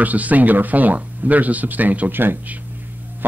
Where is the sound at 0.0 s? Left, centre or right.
Right.